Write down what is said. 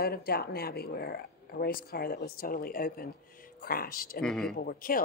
Of Downton Abbey, where a race car that was totally open crashed and the people were killed.